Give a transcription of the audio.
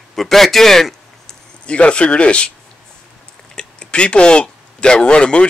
But back then, you got to figure this. People that were running